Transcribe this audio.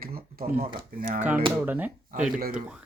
തുറന്നു നോക്കാം. പിന്നെ കണ്ട ഉടനെ എടുത്തു.